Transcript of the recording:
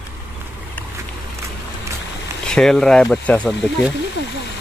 खेल रहा है बच्चा सब, देखिए।